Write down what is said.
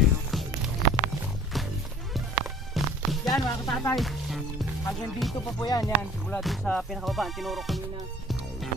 Yan mga katatay. Hanggang dito pa po yan. Yan. Mula dun sa pinakababa, ang tinuro kanina.